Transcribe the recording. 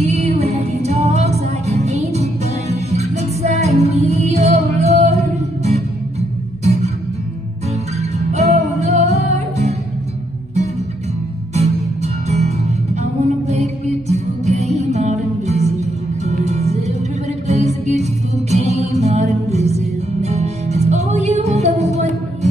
When he talks like an angel, but he looks like me, oh Lord, oh Lord. I wanna play a beautiful game out in Brazil, 'cause everybody plays a beautiful game out in Brazil. Now it's all you ever want.